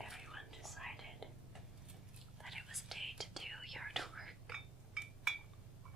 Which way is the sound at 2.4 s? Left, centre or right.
Centre.